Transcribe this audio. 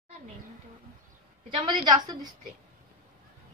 नाही, त्याच्यामध्ये जास्त दिसते.